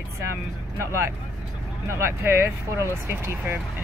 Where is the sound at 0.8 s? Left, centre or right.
Right.